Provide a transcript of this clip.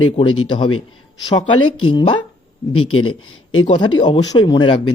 করে দিতে হবে, সকালে কিংবা বিকেলে। এই কথাটি অবশ্যই মনে রাখবেন।